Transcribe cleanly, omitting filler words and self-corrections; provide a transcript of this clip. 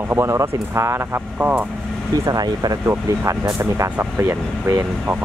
ขบวนรถสินค้านะครับ ก็ที่สถานีประจวบคีรีขันธ์จะมีการสับเปลี่ยนเวรพข.